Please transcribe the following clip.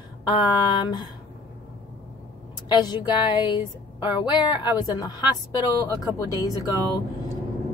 As you guys are aware, I was in the hospital a couple days ago.